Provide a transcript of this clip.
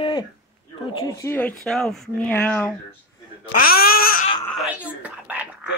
Don't you see yourself? Meow. Ah! You come back.